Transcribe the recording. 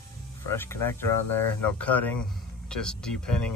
Fresh connector on there, no cutting, just depinning